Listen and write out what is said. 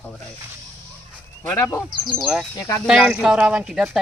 ખવડાવે. વડાપાઉં? ઓવે. ત્રણ એકાદું લાવજો. ખવડાવવાનું કીધા.